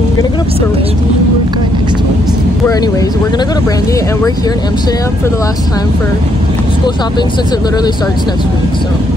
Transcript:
We're gonna go to Brandy. Weird guy next to us. Anyways, we're gonna go to Brandy, and we're here in Amsterdam for the last time for school shopping since it literally starts next week, so.